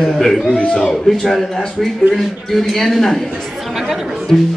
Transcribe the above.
Very groovy song. We tried it last week. We're going to do it again tonight.